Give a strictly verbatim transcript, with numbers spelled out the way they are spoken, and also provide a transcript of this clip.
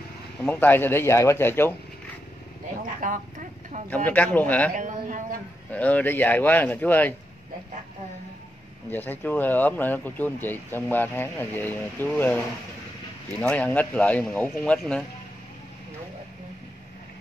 Móng tay sao để dài quá trời chú? Không có cắt, không cho cắt luôn hả? Ừ, để dài quá nè chú ơi. Để cắt. Giờ thấy chú ốm rồi đó cô chú anh chị, trong ba tháng là về chú chị nói ăn ít lại mà ngủ cũng ít nữa. Ngủ ít nữa.